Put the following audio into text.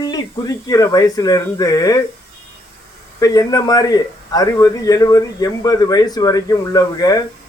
குதிக்கிற வயசுல இருந்து இப்போ என்ன மாதிரி 60, 70, 80 வயசு வரைக்கும் உள்ளவங்க.